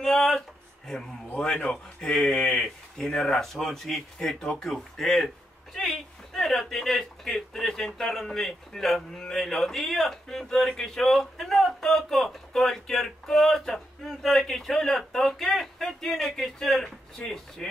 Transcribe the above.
Bueno, tiene razón, sí, toque usted. Sí, pero tenés que presentarme la melodía, porque yo no toco cualquier cosa. Para que yo la toque, tiene que ser, sí.